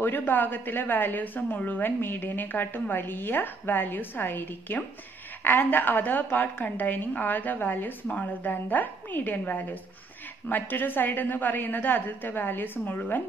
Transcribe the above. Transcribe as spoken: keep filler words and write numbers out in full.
ഒരു ഭാഗത്തിലെ വാല്യൂസ് മുഴുവൻ മീഡിയനെക്കാട്ടും വലിയ വാല്യൂസ് ആയിരിക്കും. And the other part containing all the values smaller than the median values. മറ്റൊരു സൈഡ് എന്ന് പറയുന്നത് അതിലത്തെ വാല്യൂസ് മുഴുവൻ.